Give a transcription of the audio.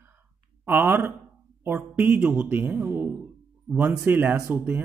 Are और T जो होते हैं वो 1 से लेस होते हैं।